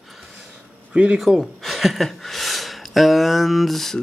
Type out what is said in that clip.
Really cool. And